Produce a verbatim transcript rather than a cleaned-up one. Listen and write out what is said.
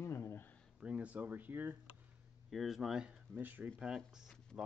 I'm gonna bring this over here. Here's my mystery packs.